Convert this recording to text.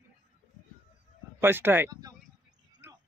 First try.